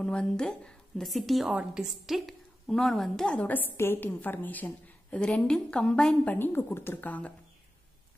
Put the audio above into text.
ஒன்று வந்து இந்த city R district, இன்னொன்று வந்து அதோட ஸ்டேட் இன்ஃபர்மேஷன். இது ரெண்டையும் கம்பைன் பண்ணி இங்கே கொடுத்துருக்காங்க.